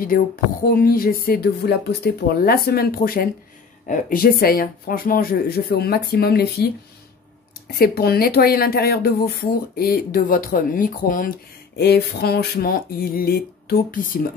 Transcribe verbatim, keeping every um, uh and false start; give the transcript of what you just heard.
Vidéo promis, j'essaie de vous la poster pour la semaine prochaine. Euh, j'essaye, hein. Franchement, je, je fais au maximum les filles. C'est pour nettoyer l'intérieur de vos fours et de votre micro-ondes. Et franchement, il est topissime.